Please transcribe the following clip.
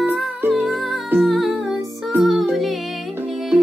आँसुले।